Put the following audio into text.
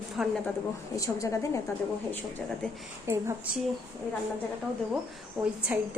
ঘর নেতা দেবো, এইসব জায়গাতে নেতা দেবো, এইসব জায়গাতে। এই ভাবছি এই রান্নার জায়গাটাও দেবো ওই সাইড।